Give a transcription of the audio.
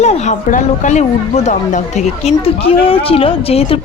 হাবড়া লোকালে উঠবো দমদম থেকে, কিন্তু কি হয়েছিল, যেহেতু